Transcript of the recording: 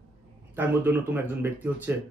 তার মধ্যে অন্যতম একজন ব্যক্তি হচ্ছে